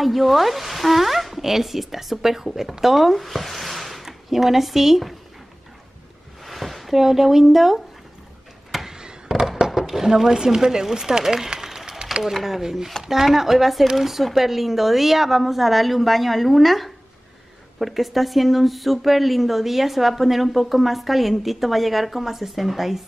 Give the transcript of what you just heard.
Mayor. Ah, él sí está súper juguetón. You wanna see through the window? No, siempre le gusta ver por la ventana. Hoy va a ser un súper lindo día. Vamos a darle un baño a Luna porque está haciendo un súper lindo día. Se va a poner un poco más calientito. Va a llegar como a 65.